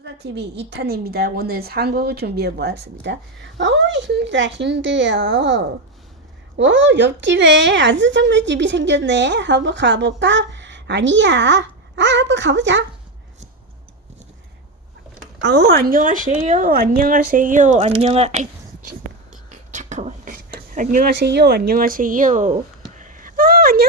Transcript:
TV 2탄입니다. 오늘 상곡을 준비해보았습니다. 어우, 힘들어, 힘들어. 오, 옆집에 안순상네 집이 생겼네. 한번 가볼까? 아니야. 아, 한번 가보자. 아우, 안녕하세요. 안녕하세요. 아이, 잠깐만. 안녕하세요. 안녕하세요. 아,